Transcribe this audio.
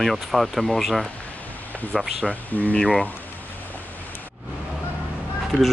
I otwarte morze zawsze miło. Kiedy